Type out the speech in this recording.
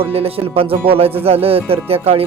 कोरलेल्या शिल्पांचं बोलायचं झालं तर त्या काळी.